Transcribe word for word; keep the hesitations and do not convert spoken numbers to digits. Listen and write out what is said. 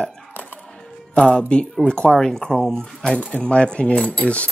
Uh, be requiring Chrome, I, in my opinion, is.